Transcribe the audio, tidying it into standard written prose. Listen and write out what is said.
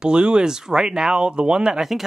Blue is right now the one that I think